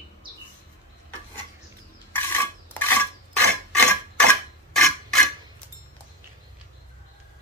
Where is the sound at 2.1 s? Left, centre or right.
Centre.